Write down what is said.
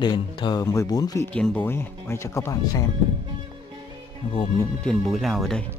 Đền thờ 14 vị tiền bối, quay cho các bạn xem gồm những tiền bối nào ở đây.